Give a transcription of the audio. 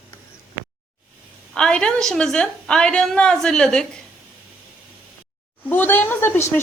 Ayran aşımızın ayranını hazırladık. Buğdayımız da pişmiş.